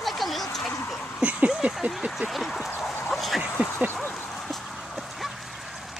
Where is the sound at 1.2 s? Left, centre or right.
Right.